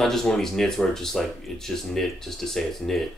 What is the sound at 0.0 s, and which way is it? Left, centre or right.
Speech, centre.